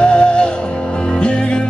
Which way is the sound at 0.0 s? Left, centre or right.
Left.